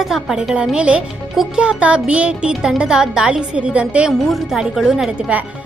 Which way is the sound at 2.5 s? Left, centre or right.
Centre.